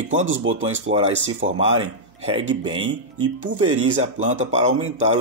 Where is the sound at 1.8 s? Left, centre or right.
Centre.